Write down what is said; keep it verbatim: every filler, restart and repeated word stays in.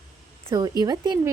So ಇವತ್ತಿನ.